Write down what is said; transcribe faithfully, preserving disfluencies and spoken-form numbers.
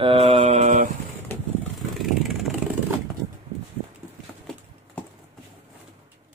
Uh,